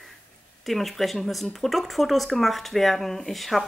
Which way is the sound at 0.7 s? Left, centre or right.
Centre.